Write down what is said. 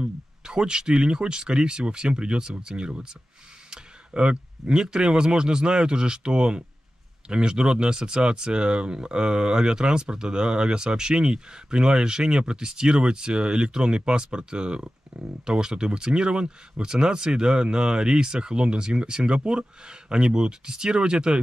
Хочешь ты или не хочешь, скорее всего, всем придется вакцинироваться. Некоторые, возможно, знают уже, что Международная ассоциация авиатранспорта, да, авиасообщений приняла решение протестировать электронный паспорт того, что ты вакцинирован, вакцинации, да, на рейсах Лондон-Сингапур. Они будут тестировать это.